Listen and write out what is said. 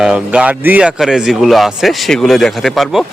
গাদি আকারে যেগুলো আছে সেগুলো দেখাতে পারবো।